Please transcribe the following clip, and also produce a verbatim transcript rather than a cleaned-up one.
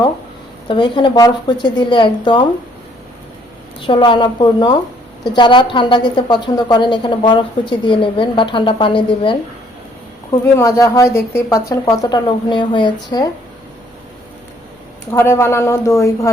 তবে এখানে বরফ কুচি দিলে একদম ষোলো আনা পূর্ণ। তো যারা ঠান্ডা খেতে পছন্দ করেন, এখানে বরফ কুচি দিয়ে নেবেন বা ঠান্ডা পানি দিবেন, খুবই মজা হয়। দেখতেই পাচ্ছেন কতটা লোভনীয় হয়েছে ঘরে বানানো দই। ঘরে।